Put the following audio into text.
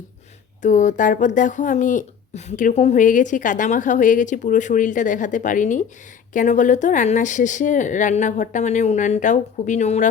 তো তারপর দেখো আমি কীরকম হয়ে গেছি, কাদামাখা হয়ে গেছি, পুরো শরীরটা দেখাতে পারিনি। কেন বলো তো, রান্নার শেষে রান্নাঘরটা মানে উনানটাও খুবই নোংরা।